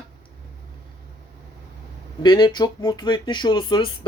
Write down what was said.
Beni çok mutlu etmiş olursunuz.